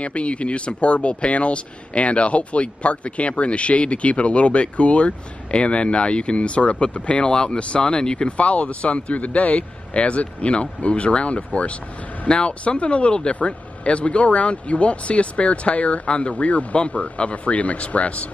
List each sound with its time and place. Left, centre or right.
0.0 s speech: left
8.3 s speech: left